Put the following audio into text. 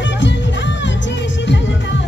चंद्राची शीतलता.